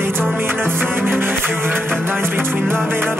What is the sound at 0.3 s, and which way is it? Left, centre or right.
Music, right.